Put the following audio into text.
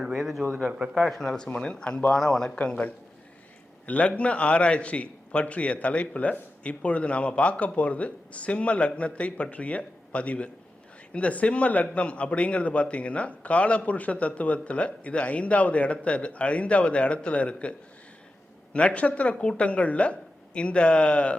வேத ஜோதிடர் பிரகாஷ் நரசிம்மனின் அன்பான வணக்கங்கள். லக்ன ஆராய்ச்சி பற்றிய தலைப்பில் இப்பொழுது நாம் பார்க்க போகிறது சிம்ம லக்னத்தை பற்றிய பதிவு. இந்த சிம்ம லக்னம் அப்படிங்கிறது பார்த்திங்கன்னா காலபுருஷ தத்துவத்தில் இது ஐந்தாவது இடத்துல இருக்குது. நட்சத்திர கூட்டங்களில் இந்த